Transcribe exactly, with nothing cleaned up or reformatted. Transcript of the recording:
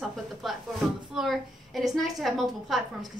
I'll put the platform on the floor, and it's nice to have multiple platforms 'cause